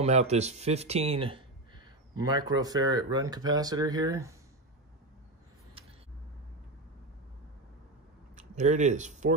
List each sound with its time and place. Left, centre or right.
0.0 s speech: right
8.4 s speech: right